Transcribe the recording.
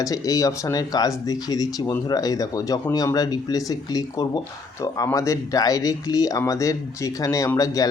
আছে, এই অপশানের কাজ দেখিয়ে দিচ্ছি বন্ধুরা। এই দেখো, যখনই আমরা রিপ্লেসে ক্লিক করব, তো আমাদের ডাইরেক্টলি আমাদের যেখানে আমরা